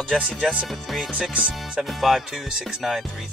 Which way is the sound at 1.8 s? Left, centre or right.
Centre.